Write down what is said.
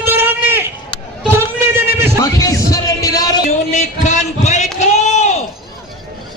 దూరాన్ని 9 నిమిషాలు. మహేశ్వర్ రెడ్డి గారు యూనికార్న్ బైక్.